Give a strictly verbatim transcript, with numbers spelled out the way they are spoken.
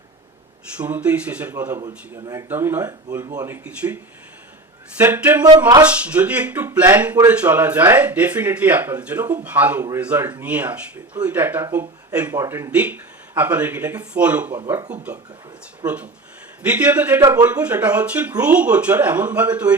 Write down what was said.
শুরুতেই শেষের কথা বলছি কেন? একদমই নয়, বলবো অনেক কিছুই। সেপ্টেম্বর মাস যদি একটু প্ল্যান করে চলা যায়, ডেফিনেটলি আপনাদের জন্য খুব ভালো রেজাল্ট নিয়ে আসবে। তো এটা একটা খুব ইম্পর্টেন্ট দিক, আপনাদেরকে এটাকে ফলো করবার খুব দরকার রয়েছে, প্রথম। দ্বিতীয়ত যেটা বলবো সেটা হচ্ছে গ্রহ গোচর এমনভাবে তৈরি।